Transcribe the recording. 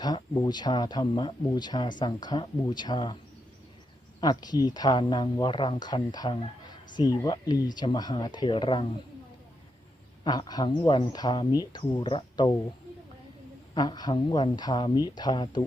ทบูชา ธรรมบูชา สังฆบูชา Aggidānaṃ varaṃ gandhaṃ, sīvalī ca mahātheraṃ, ahaṃ vandāmi dūrato, ahaṃ vandāmi dhātuyo,